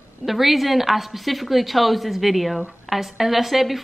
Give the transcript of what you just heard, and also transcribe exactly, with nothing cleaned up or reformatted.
The reason I specifically chose this video, as, as I said before,